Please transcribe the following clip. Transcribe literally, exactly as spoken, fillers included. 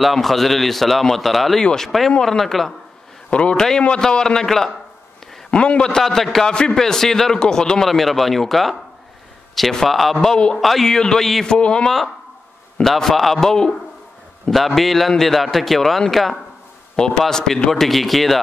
خضر علیه السلام ورته راغله، یوه شپه یې هم ورنه کړه، روټۍ یې هم ورته ورنه کړه. مونږ به تا ته کافي پیسې درکو، خو دومره مهرباني وکړه چې فابو ان یضیفوهما، دا فابو دا بې لاندې دا ټکی وران کا او پاس پې دوه ټکي کېده.